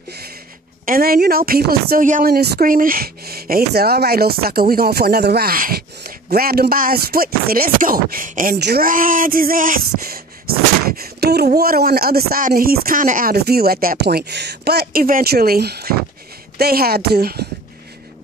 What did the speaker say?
And then, you know, people are still yelling and screaming. And he said, all right, little sucker, we going for another ride. Grabbed him by his foot, said, let's go. And dragged his ass through the water on the other side. And he's kind of out of view at that point. But eventually, they had to.